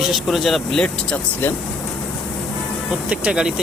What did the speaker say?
বিশেষ করে যারা ব্লেড চাচ্ছিলেন, প্রত্যেকটা গাড়িতে।